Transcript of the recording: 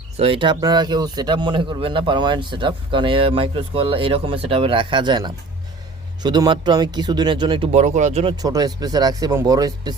তো এটা আপনারা কেউ সেট মনে করবেন না, পার্মানেন্ট সেট, কারণ এই মাইক্রোস্কোয়াল এইরকমের সেট রাখা যায় না। শুধুমাত্র আমি কিছুদিনের জন্য একটু বড় করার জন্য ছোট স্পেসে রাখছি এবং বড় স্পেস।